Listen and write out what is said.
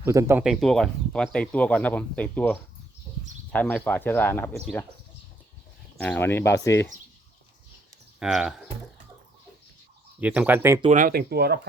คือต้องแต่งตัวก่อนต้องแต่งตัวก่อนครับผมแต่งตัว ใช้ไม้ฝาเชื้อรานะครับ FC นะ วันนี้บาวซี เดี๋ยวทำการแต่งตัวนะครับแต่งตัวรอบ